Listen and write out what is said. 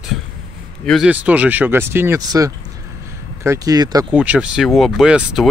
И вот здесь тоже еще гостиницы какие-то, куча всего. Best.